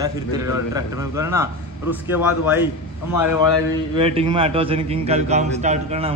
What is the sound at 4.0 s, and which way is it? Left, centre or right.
A man's voice, centre.